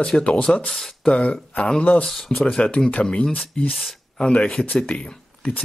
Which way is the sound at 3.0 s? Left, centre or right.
Centre.